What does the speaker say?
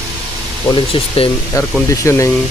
Cooling system, air conditioning.